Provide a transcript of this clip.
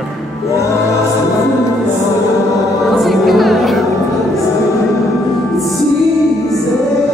Oh my God.